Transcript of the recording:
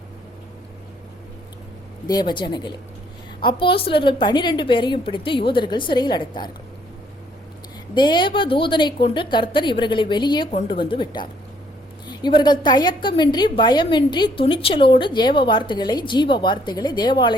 தேவ ஜனங்களே, அப்போஸ்தலர்கள் 12 பேரையும் பிடித்து யூதர்கள் சிறையில் அடைத்தார்கள். தேவ தூதனை கொண்டு கர்த்தர் இவர்களை வெளியே கொண்டு வந்து விட்டார். இவர்கள் தயக்கமின்றி பயமின்றி துணிச்சலோடு தேவ வார்த்தைகளை, ஜீவ வார்த்தைகளை தேவாலய